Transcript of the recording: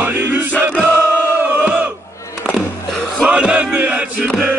I lyseblå, for dem vi altid med.